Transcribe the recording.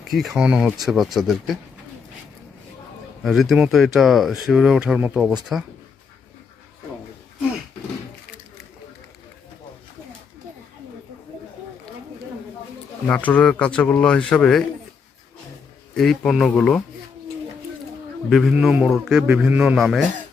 কি খাওয়ানো হচ্ছে বাচ্চাদেরকে। রীতিমতো এটা শিউরে ওঠার মতো অবস্থা। নাটোরের কাঁচাগোল্লা হিসাবে এই পণ্যগুলো বিভিন্ন মোড়কে বিভিন্ন নামে।